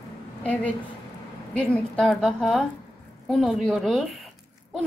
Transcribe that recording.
Evet, bir miktar daha un alıyoruz.